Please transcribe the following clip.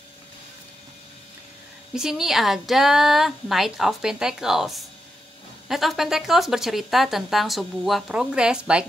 Di sini ada Knight of Pentacles. Knight of Pentacles bercerita tentang sebuah progres baik.